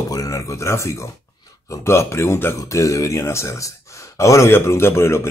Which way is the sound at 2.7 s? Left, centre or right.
Left.